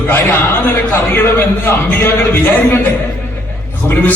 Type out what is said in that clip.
കാര്യം ആ നിലക്ക് അറിയണമെന്ന് അമ്പിയാക്കൾ വിചാരിക്കണ്ടേ? യാക്കൂബ് നബി.